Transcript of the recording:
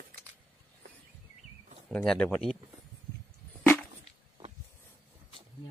Nhặt được một ít.